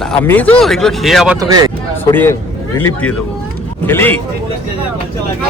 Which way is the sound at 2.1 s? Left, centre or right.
Centre.